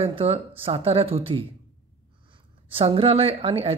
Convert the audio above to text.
साताऱ्यात होती. संग्रहालय आणि.